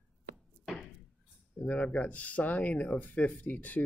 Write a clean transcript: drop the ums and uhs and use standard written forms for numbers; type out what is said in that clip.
And then I've got sine of 52.